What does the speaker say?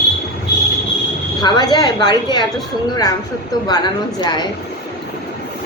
ভাবা যায় বাড়িতে এত সুন্দর আমসত্ত্ব বানানো যায়।